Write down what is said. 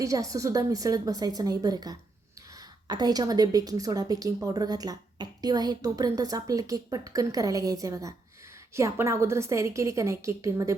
जास्तसुद्धा मिसळत बसायचं नाही बरं का. आता ह्याच्यामध्ये बेकिंग सोडा, बेकिंग पावडर घातला. ॲक्टिव्ह आहे तोपर्यंतच आपल्याला केक पटकन करायला घ्यायचं आहे बघा. ही आपण अगोदरच तयारी केली का नाही केक टीनमध्ये.